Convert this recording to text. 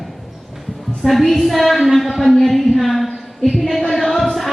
Sa bisa ng kapangyarihang ipinagkaloob sa